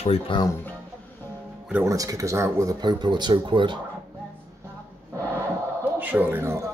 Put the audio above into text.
£3. We don't want it to kick us out with a poo-poo of £2. Surely not.